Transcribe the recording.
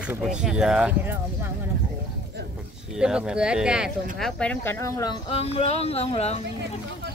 ซุปมะเขือ กินแล้วเอามาเงินน้ำปู ซุปมะเขือ ซุปมะเขือจ้า ส้มผักไปนำกัน อ่องลอง อ่องลอง อ่องลอง